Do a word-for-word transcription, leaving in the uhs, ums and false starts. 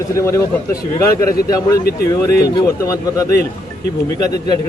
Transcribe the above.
परिस्थितीमध्ये मग फक्त शिवीगाळ करायची, त्यामुळे मी टीव्हीवर येईल, मी वर्तमानपत्रात येईल, ही भूमिका त्यांच्या ठिकाणी.